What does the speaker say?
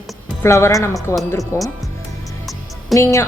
ஃப்ளவராக நமக்கு வந்திருக்கும். நீங்கள்